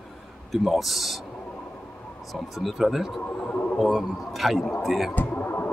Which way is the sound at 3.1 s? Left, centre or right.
Left.